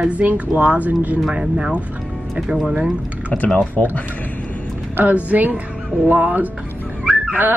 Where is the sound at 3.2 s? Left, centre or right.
Left.